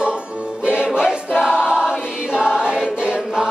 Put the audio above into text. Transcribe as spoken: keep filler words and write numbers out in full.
De vuestra vida eterna.